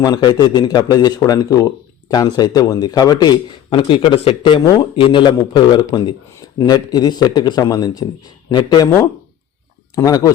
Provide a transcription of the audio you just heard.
మనకైతే దీనికి అప్లై చేసుకోవడానికి ఛాన్స్ అయితే ఉంది. కాబట్టి మనకు ఇక్కడ సెట్ ఏమో ఈ నెల 30 వరకు ఉంది. నెట్ ఇది సెట్కి సంబంధించింది. నెట్ ఏమో మనకు.